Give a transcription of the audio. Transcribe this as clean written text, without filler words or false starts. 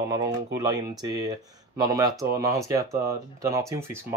När de rullar in till, när de äter, när han ska äta den här tonfisken.